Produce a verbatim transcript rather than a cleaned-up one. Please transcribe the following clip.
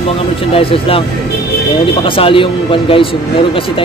Mga merchandises lang. Eh, hindi pa kasali yung one guys, yung meron kasi tayo.